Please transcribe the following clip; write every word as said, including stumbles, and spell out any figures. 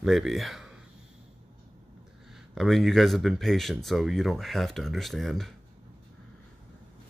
Maybe. I mean, you guys have been patient, so you don't have to understand.